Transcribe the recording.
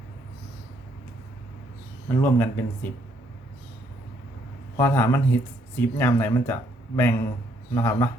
มันร่วมกันเป็น10พอถามมันฮิต10ยามไหนมันจะแบ่งนะครับเนาะ